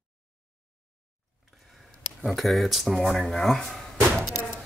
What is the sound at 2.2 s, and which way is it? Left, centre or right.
Speech, centre.